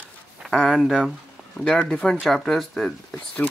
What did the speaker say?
And there are different chapters that it's still.